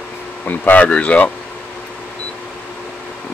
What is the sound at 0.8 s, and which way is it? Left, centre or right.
Speech, left.